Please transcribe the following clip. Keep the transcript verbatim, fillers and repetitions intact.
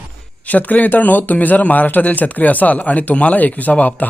शेतकरी मित्रांनो, तुम्ही जर महाराष्ट्रातील शेतकरी असाल आणि तुम्हाला एकविसावा हप्ता.